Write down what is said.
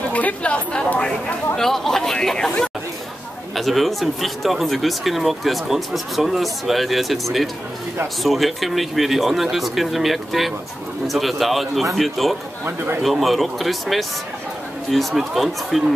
Also bei uns im Viechtach, unser Christkindlmarkt, der ist ganz was Besonderes, weil der ist jetzt nicht so herkömmlich wie die anderen Christkindlmärkte. Unserer dauert nur 4 Tage. Wir haben eine Rock-Christmas, die ist mit ganz vielen